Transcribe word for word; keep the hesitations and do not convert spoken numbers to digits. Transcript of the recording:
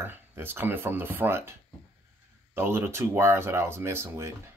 That's coming from the front. Those are the two wires that I was messing with.